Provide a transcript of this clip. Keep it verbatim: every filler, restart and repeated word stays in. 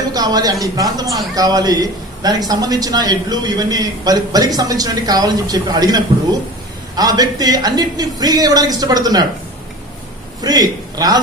కావాలి అంటే ఈ ప్రాంతం నాకు కావాలి, దానికి సంబంధించిన ఎడ్లు ఇవన్నీ బలి బలికి సంబంధించినవి కావాలని చెప్పి చెప్పి అడిగినప్పుడు ఆ వ్యక్తి అన్నింటినీ ఫ్రీగా ఇవ్వడానికి ఇష్టపడుతున్నాడు. ఫ్రీ రాజు.